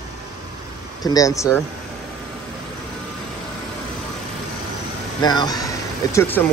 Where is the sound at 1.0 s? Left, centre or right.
Centre.